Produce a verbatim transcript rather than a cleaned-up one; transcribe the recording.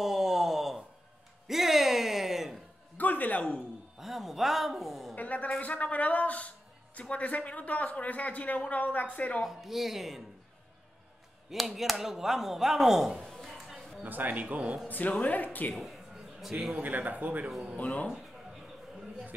¡Bien! Gol de la U. Vamos, vamos. En la televisión número dos, cincuenta y seis minutos, Universidad de Chile uno, Audax cero. Bien. Bien, Guerra, loco, vamos, vamos. No sabe ni cómo. Se lo comió el arquero. Sí, como que la atajó, pero... ¿O no?